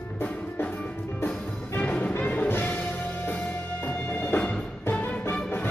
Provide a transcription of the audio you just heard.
(no speech)